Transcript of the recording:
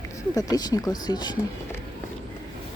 Симпатичні, класичні.